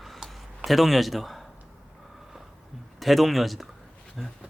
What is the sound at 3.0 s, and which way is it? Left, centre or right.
Speech, centre.